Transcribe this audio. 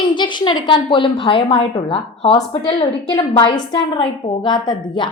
Injection എടുക്കാൻ പോലും ഭയമായിട്ടുള്ള, ഹോസ്പിറ്റലിൽ ഒരിക്കലും ബൈസ്റ്റാൻഡറായി പോകാത്ത ദിയ.